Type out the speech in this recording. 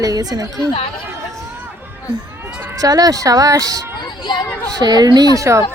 লেগেছে নাকি? চলো সাবাস, শেরনি সব।